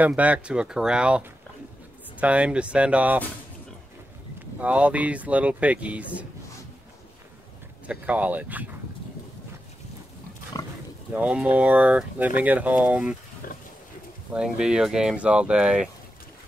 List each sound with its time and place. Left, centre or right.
0.0 s speech: right
4.6 s speech: right
7.8 s speech: right
11.3 s speech: centre
14.3 s speech: centre